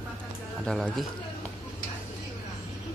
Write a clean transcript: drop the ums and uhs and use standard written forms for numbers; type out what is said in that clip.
Ada lagi.